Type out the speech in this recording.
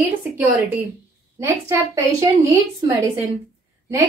Security. Next है patient needs medicine.